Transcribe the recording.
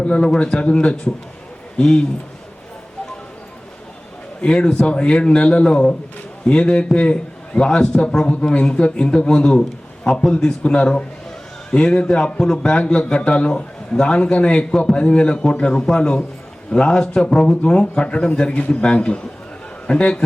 పేపర్లలో కూడా చదివి ఉండొచ్చు. ఈ 7 నెలల్లో ఏదైతే రాష్ట్ర ప్రభుత్వం ఇంతకుముందు అప్పులు తీసుకున్నారో, ఏదైతే అప్పులు బ్యాంకులకు కట్టాలో దానికన్నా ఎక్కువ 10,000 కోట్ల రూపాయలు రాష్ట్ర ప్రభుత్వం కట్టడం జరిగింది బ్యాంకులకు. అంటే.